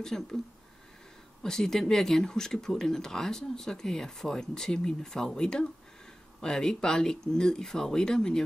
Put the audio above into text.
Eksempel, og sige, den vil jeg gerne huske på, den adresse, så kan jeg føje den til mine favoritter. Og jeg vil ikke bare lægge den ned i favoritter, men jeg